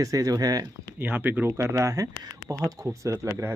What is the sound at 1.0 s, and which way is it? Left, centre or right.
Speech, right.